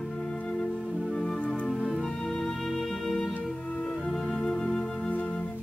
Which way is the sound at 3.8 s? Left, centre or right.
Centre.